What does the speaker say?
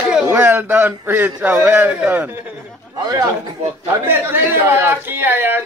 Well done, preacher. Well done. Oh, yeah.